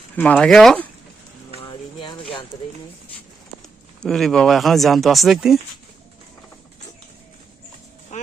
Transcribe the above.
মারা গেও? ওরে বাবা, এখনো জানতো আছে দেখতি।